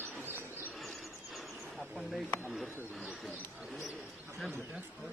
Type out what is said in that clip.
आपण.